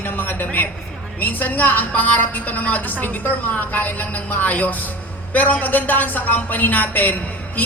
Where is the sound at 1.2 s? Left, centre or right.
Left.